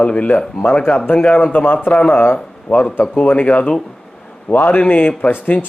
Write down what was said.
వాళ్ళు వెళ్ళారు. మనకు అర్థం కానంత మాత్రాన వారు తక్కువని కాదు, వారిని ప్రశ్నించి.